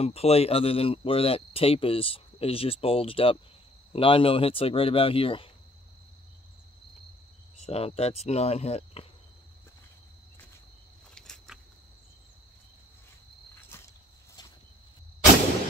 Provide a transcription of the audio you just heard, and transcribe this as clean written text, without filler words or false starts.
Plate other than where that tape is just bulged up. 9mm hits like right about here. So that's the 9 hit.